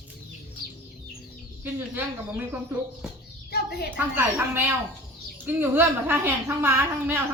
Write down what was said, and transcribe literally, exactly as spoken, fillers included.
กินอยู่เที่ยงกับบ่มีความทุกข์ เจ้าไปเห็ด ทั้งไก่ทั้งแมว กินอยู่เพื่อนมาทั้งแห้งทั้งหมาทั้งแมว.